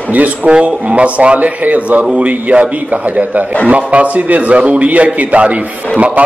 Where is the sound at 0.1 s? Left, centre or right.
Right.